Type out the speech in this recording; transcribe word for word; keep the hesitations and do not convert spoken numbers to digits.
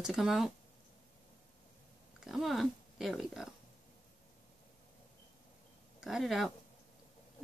To come out. Come on. There we go. Got it out.